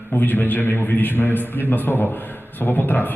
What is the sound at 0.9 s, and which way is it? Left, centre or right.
A man's voice, left.